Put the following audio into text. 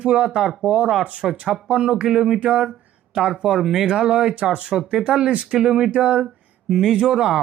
তারপর 856 কিলোমিটার, তারপর মেঘালয় 443 কিলোমিটার, মিজোরাম।